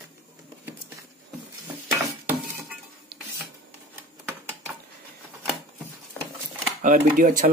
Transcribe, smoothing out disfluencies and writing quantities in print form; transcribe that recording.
अगर वीडियो अच्छा।